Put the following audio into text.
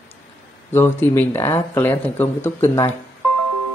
Rồi thì mình đã claim thành công cái token này.